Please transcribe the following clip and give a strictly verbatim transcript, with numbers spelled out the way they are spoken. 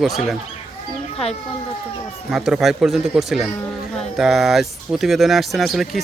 করছিলেন? ফাইভ পর্যন্ত পড়ছি। মাত্র ফাইভ পর্যন্ত করছিলেন। তা আজ প্রতিবেদনে আসছেন আসলে কি?